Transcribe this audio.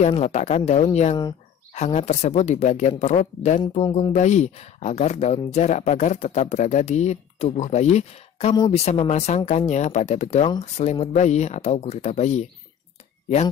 Letakkan daun yang hangat tersebut di bagian perut dan punggung bayi agar daun jarak pagar tetap berada di tubuh bayi. Kamu bisa memasangkannya pada bedong, selimut bayi, atau gurita bayi. Yang